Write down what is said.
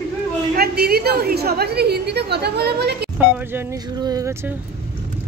আর দিদি তো সবার সাথে হিন্দিতে কথা বলে বলে। আমার জার্নি শুরু হয়ে গেছে।